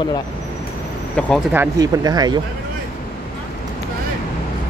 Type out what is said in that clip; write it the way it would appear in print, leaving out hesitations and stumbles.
นั่นล่ะ เจ้าของสถานที่เพิ่นก็ให้อยู่